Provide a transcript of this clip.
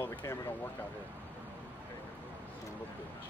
The camera don't work out here. Son of a bitch.